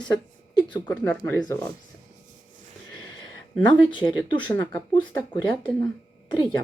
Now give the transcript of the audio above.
І цукор нормалізувався. На вечерю тушена капуста, курятина, три яблука.